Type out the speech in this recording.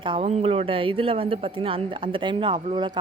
அவங்களோட இதில் வந்து பார்த்திங்கன்னா அந்த டைமில் அவ்வளோலாம்.